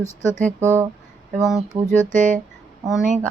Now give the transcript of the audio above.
সুস্থ থেকো এবং পুজোতে অনেক।